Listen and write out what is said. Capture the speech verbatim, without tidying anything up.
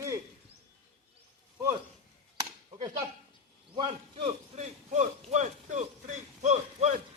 Three, four. Okay, start. One, two, three, four. One, two, three, four. One.